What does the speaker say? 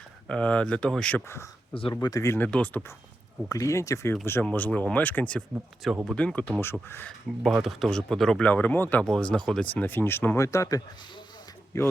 Для того, щоб зробити вільний доступ у клієнтів і вже, можливо, мешканців цього будинку, тому що багато хто вже подоробляв ремонт або знаходиться на фінішному етапі. І от.